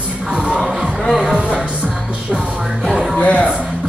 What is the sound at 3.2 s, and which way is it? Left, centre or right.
Music, left.